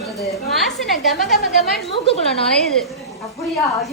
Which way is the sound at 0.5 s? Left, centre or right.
Centre.